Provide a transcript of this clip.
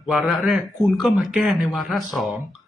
วาระแรกคุณก็มาแก้ในวาระสอง